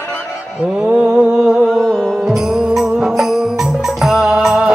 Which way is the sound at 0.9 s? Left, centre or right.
Centre.